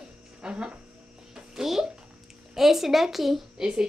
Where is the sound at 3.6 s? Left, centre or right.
Right.